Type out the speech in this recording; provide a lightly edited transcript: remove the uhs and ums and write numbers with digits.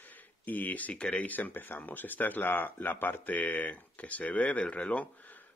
Y si queréis empezamos. Esta es la parte que se ve del reloj.